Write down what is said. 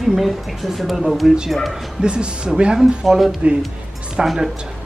Made accessible by wheelchair. This is, we haven't followed the standard.